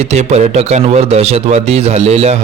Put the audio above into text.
येथे पर्यटकांवर दहशतवादी झालेल्या.